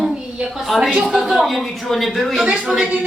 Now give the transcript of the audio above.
Яка А він сказав, я нічого не беру, я То ви ж нічого не повинні.